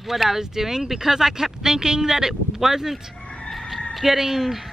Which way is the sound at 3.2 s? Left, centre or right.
Left.